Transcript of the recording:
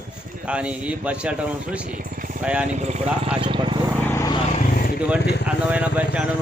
కానీ ఈ బస్ షెల్టర్ను చూసి ప్రయాణికులు కూడా ఆశపడుతూ ఉన్నారు. ఇటువంటి అందమైన బస్ స్టాండ్ను.